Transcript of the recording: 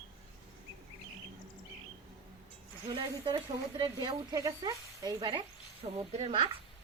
ঝোলের ভিতরে সমুদ্রের ঢেউ উঠে গেছে। এইবারে সমুদ্রের মাছ।